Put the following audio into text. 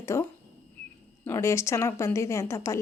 ನೋಡಿ ಎಷ್ಟು ಚೆನ್ನಾಗಿ ಬಂದಿದೆ ಅಂತ ಪಲ್ಯ.